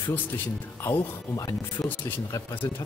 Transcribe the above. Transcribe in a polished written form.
Auch um einen fürstlichen Repräsentationspunkt.